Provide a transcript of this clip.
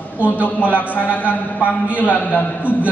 Untuk melaksanakan panggilan dan tugas.